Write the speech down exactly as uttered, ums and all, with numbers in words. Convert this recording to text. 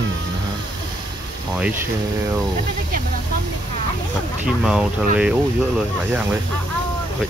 นะฮะ หอยเชลล์ ผัดขี้เมาทะเล โอ้เยอะเลยหลายอย่างเลย เฮ้ย